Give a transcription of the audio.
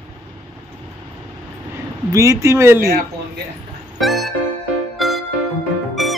बीती मेली। फोन गया।